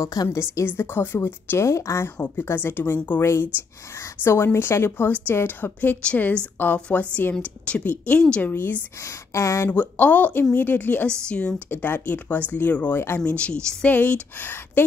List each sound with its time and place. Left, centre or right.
0.0 s a woman's voice: left
0.7 s a woman's voice: left
2.1 s a woman's voice: left
3.2 s a woman's voice: left
8.4 s speech: left
9.0 s speech: left
9.7 s speech: left
11.2 s a woman's voice: left
11.7 s speech: left
12.9 s a woman's voice: left
13.2 s a woman's voice: left
13.8 s speech: left